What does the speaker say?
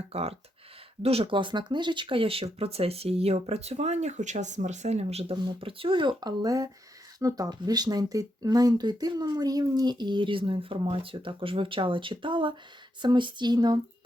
Карт. Дуже класна книжечка, я ще в процесі її опрацювання, хоча з Марселем вже давно працюю, але ну так, більш на інтуїтивному рівні і різну інформацію також вивчала, читала самостійно.